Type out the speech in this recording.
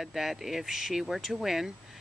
That if she were to win,